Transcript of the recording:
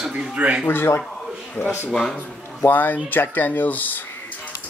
Something to drink. Would you like? Glass of wine. Wine, Jack Daniels.